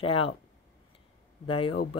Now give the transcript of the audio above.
Out. They obey.